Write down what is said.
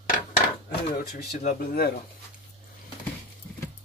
Oczywiście dla blendera.